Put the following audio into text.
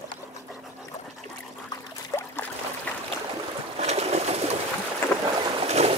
(no speech)